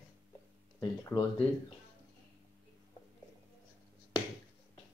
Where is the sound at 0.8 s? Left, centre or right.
Centre.